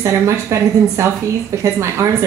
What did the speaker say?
That are much better than selfies because my arms are